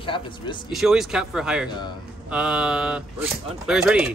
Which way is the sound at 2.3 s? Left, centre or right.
Centre.